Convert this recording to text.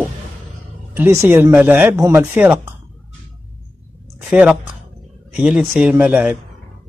اللي يسير الملاعب هما الفرق، الفرق هي اللي تسير الملاعب.